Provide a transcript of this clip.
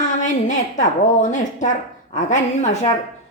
എന്നെ തപോനിഷ്ഠർ അകന്മഷർ.